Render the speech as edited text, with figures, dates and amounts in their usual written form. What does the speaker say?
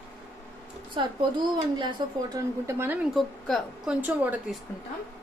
సరిపోదు 1 glass of water అనుకుంటే మనం ఇంకొక కొంచెం వాటర్ తీసుకుంటాం.